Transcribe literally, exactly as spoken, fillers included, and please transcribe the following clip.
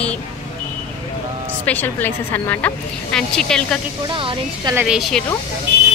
Special places అనమాట. And చిటెల్కకి కూడా orange colour వేసిర్రు.